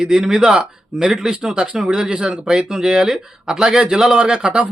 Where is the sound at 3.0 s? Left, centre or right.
Centre.